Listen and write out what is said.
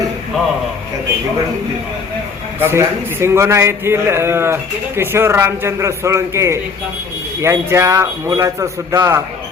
सिंगोना येथील किशोर रामचंद्र सोळंके यांच्या मुलाचं सुद्धा.